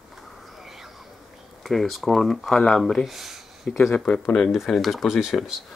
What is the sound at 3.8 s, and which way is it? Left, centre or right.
Speech, centre.